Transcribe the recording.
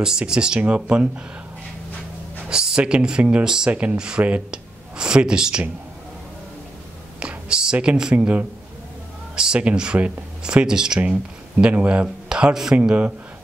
Sixth string open, second finger, second fret, fifth string, second finger, second fret, fifth string. Then we have third finger,